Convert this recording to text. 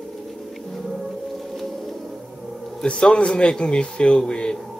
The song is making me feel weird.